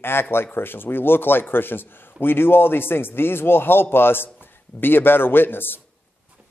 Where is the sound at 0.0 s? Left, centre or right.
Left.